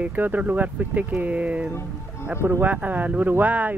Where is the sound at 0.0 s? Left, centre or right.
Right.